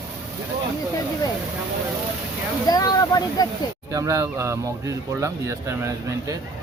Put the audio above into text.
আজকে আমরা mock drill করলাম ডিজাস্টার ম্যানেজমেন্টের।